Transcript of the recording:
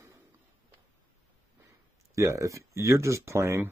Yeah, if you're just playing,